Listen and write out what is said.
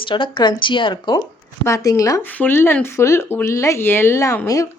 க்ரன்ச்சியாக இருக்கும். பார்த்தீங்களா, full and full உள்ள எல்லாமே.